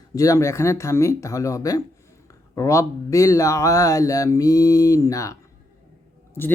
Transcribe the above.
যদি আমরা এখানে থামি তাহলে হবে রব্বিল আলামিনা। যদি